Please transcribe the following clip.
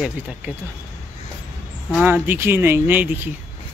अभी तक के तो। हाँ दिखी नहीं, नहीं दिखी।